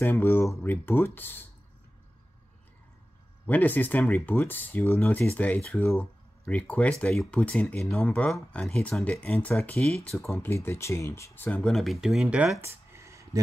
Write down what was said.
System will reboot. When the system reboots, you will notice that it will request that you put in a number and hit on the enter key to complete the change. So I'm going to be doing that. Then